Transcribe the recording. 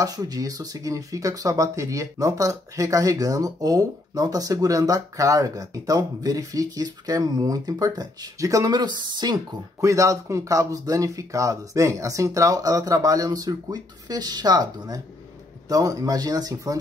Abaixo disso significa que sua bateria não está recarregando ou não está segurando a carga. Então verifique isso porque é muito importante. Dica número 5. Cuidado com cabos danificados. Bem, a central ela trabalha no circuito fechado, né? Então imagina assim, falando